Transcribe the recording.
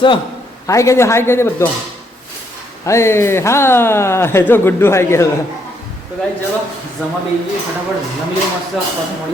તો હાય કહેજે, હાય કહેજે બધો. હાય હા, જો ગુડ્ડુ હાય કહેજો. તો ગાઈસ, ચલો જમવા બેસી જઈએ ફટાફટ, જમી લઈએ મસ્ત, પછી મળીએ.